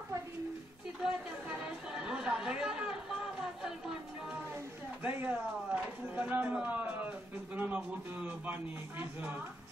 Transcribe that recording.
Din situația în care ești Nu, dar dă-i- Dar mama să-l mănânce. Dă-i aici. Pentru că n-am avut bani în criză.